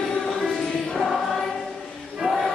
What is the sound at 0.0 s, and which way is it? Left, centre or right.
Music, centre.